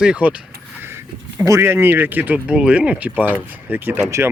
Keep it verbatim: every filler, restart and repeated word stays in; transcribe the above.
Тих от бур'янів, які тут були, ну, типа, які там, чи.